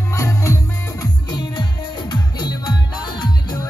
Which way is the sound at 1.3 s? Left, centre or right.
Left.